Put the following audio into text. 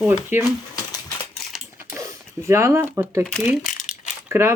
Потім взяла отакі.